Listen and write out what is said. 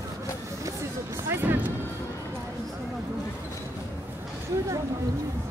Şuradan.